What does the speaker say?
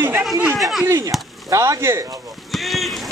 Linia, i linia, i linia. Tak jest.